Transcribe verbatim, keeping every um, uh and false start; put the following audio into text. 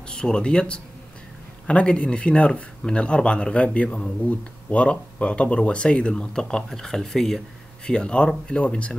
الصورة ديت هنجد ان في nerve من الأربع nerve ات بيبقى موجود ورا، ويعتبر هو سيد المنطقة الخلفية في ال arm، اللي هو بنسميه.